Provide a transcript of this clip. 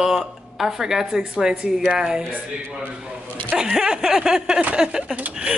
I forgot to explain to you guys.